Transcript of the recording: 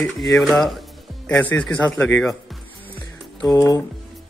ये वाला ऐसे इसके साथ लगेगा। तो।